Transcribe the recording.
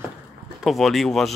Powoli uważaj.